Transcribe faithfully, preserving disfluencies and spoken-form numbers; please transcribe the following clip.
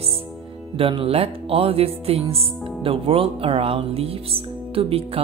Don't let all these things the world around leaves to become.